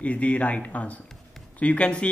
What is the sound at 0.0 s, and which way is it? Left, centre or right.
A man's voice, left.